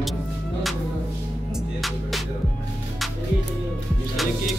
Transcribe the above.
एक।